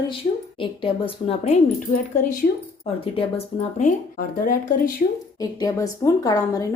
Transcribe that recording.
કરીશું. 1 table spoon આપણે મીઠું એડ કરીશું. અડધી ટેબલ સ્પૂન આપણે હળદર એડ કરીશું. 1 ટેબલ સ્પૂન કાળા મરીનો.